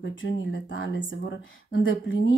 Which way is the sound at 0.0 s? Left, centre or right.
Left.